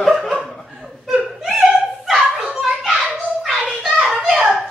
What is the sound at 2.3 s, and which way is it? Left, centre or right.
Children playing, centre.